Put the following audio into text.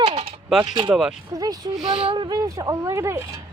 Bak şurada var. Kuzey, şuradan alabilirsin. Onları da.